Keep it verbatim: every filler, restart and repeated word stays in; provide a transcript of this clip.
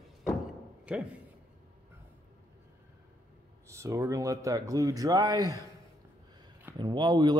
Okay. So we're gonna let that glue dry. And while we let